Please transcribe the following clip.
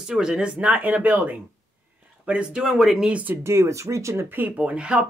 Stewards, and it's not in a building, but it's doing what it needs to do. It's reaching the people and helping.